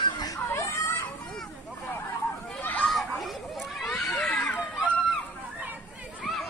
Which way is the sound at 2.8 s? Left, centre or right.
Centre.